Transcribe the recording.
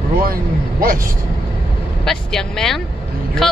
We're going west. West, young man.